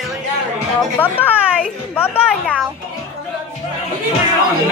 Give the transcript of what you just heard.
Well, bye-bye. Bye-bye now.